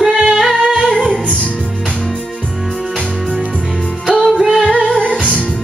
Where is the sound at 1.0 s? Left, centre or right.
Left.